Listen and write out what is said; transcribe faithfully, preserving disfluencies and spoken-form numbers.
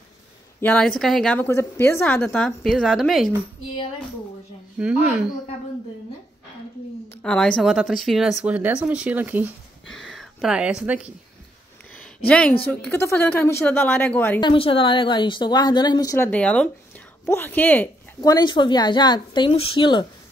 E a Larissa carregava coisa pesada, tá? Pesada mesmo. E ela é boa, gente. Uhum. Ó, vou colocar a bandana. Olha que lindo. A Larissa agora tá transferindo as coisas dessa mochila aqui pra essa daqui. Gente, o que que eu tô fazendo com as mochilas da Lari agora? A mochila da Lari agora, gente, tô guardando as mochilas dela. Porque quando a gente for viajar, tem mochila.